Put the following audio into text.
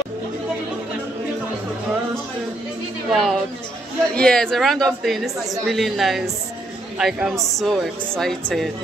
Wow. Yeah, it's a random thing. This is really nice. Like, I'm so excited.